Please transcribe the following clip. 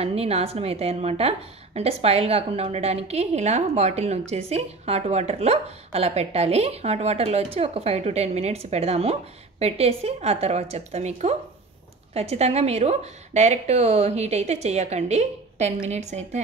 అన్నీ నాశనం అవుతాయి అన్నమాట. అంటే స్పాయిల్ కాకుండా ఉండడానికి ఇలా బాటిల్ని వచ్చేసి హాట్ వాటర్లో అలా పెట్టాలి. హాట్ వాటర్లో వచ్చి ఒక 5 to 10 minutes పెడదాము. పెట్టేసి ఆ తర్వాత చెప్తా మీకు. ఖచ్చితంగా మీరు డైరెక్ట్ హీట్ అయితే చేయకండి. 10 మినిట్స్ అయితే.